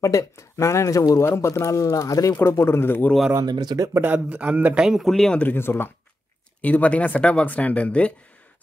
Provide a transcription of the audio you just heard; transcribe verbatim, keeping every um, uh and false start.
பட்டு நான் என்ன நினச்சேன், ஒரு வாரம் பத்து நாள் அதுலேயும் கூட போட்டிருந்தது, ஒரு வாரம் அந்த மாதிரி சொல்லிட்டு. பட் அது அந்த டைமுக்குள்ளேயே வந்துருச்சுன்னு சொல்லலாம். இது பார்த்தீங்கன்னா set top box stand வந்து.